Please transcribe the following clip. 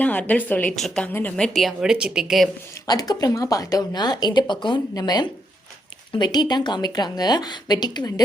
ஆறுதல் சொல்லிட்டு இருக்காங்க நம்ம டியாவோட சித்திக்கு. அதுக்கப்புறமா பார்த்தோம்னா இந்த பக்கம் நம்ம வெட்டி தான் காமிக்கிறாங்க. வெட்டிக்கு வந்து